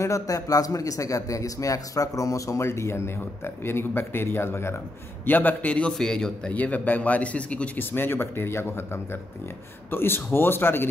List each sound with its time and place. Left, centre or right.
0.0 s a man's voice: left
5.9 s a man's voice: centre; by 10.9 s left